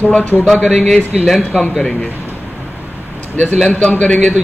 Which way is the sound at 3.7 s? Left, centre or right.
Left.